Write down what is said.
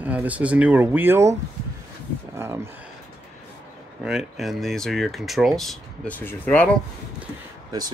This is a newer wheel. Right, and these are your controls. This is your throttle. This